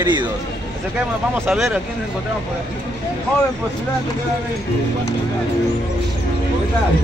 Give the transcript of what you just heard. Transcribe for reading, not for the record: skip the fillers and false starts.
Queridos. Acerquémonos, vamos a ver a quién nos encontramos por aquí. Joven postulante nuevamente. ¿Qué tal?